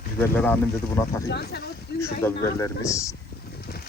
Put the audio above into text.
Biberleri annem dedi buna takayım. Şurada biberlerimiz.